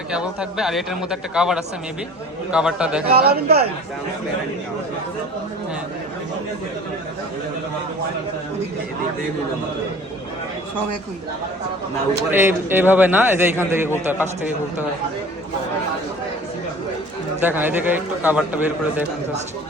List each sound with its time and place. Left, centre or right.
0.1 s a man's voice: centre
3.1 s speech: right
12.3 s a man's voice: centre
17.4 s a man's voice: centre